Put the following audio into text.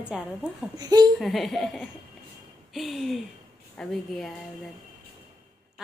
चाह रहा था। अभी गया है उधर।